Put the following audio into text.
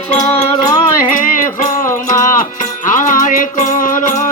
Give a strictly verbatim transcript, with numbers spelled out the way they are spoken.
কর হে ক্ষমা, আমার কর।